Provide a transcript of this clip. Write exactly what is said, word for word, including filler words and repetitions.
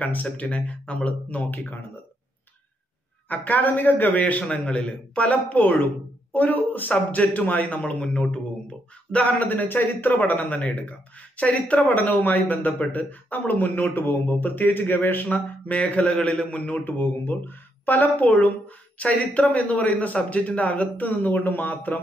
കൺസെപ്റ്റിനെ നമ്മൾ നോക്കിക്കാണുന്നത്. അക്കാദമിക ഗവേഷണങ്ങളിൽ പലപ്പോഴും ഒരു സബ്ജക്റ്റുമായി നമ്മൾ മുന്നോട്ട് പോകുമ്പോൾ, ഉദാഹരണത്തിന് ചരിത്ര പഠനം തന്നെ എടുക്കാം. ചരിത്ര പഠനവുമായി ബന്ധപ്പെട്ട് നമ്മൾ മുന്നോട്ട് പോകുമ്പോൾ, പ്രത്യേകിച്ച് ഗവേഷണ മേഖലകളിൽ മുന്നോട്ട് പോകുമ്പോൾ, പലപ്പോഴും ചരിത്രം എന്ന് പറയുന്ന സബ്ജക്റ്റിന്റെ അകത്ത് നിന്നുകൊണ്ട് മാത്രം.